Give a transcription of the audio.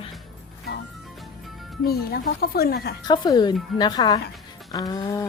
หมี่แล้วก็ข้าวฟืนนะคะ ข้าวฟืนนะคะ